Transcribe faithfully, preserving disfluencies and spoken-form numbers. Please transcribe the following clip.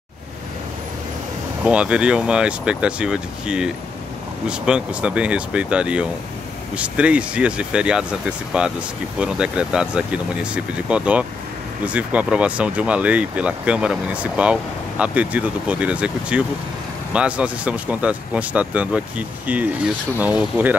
Bom, haveria uma expectativa de que os bancos também respeitariam os três dias de feriados antecipados que foram decretados aqui no município de Codó, inclusive com a aprovação de uma lei pela Câmara Municipal, a pedido do Poder Executivo, mas nós estamos constatando aqui que isso não ocorrerá.